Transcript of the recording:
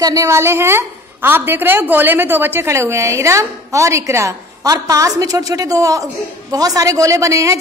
करने वाले हैं। आप देख रहे हो गोले में दो बच्चे खड़े हुए हैं, इरम और इकरा, और पास में छोटे छोटे दो बहुत सारे गोले बने हैं।